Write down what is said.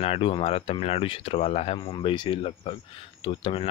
हमारा तमिलनाडु क्षेत्र वाला है, मुंबई से लगभग। तो तमिलनाडु।